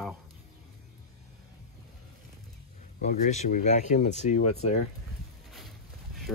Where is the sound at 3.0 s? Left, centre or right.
Left.